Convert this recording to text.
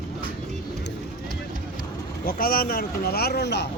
ఒకదాన్ని అనుకున్నారా రెండా?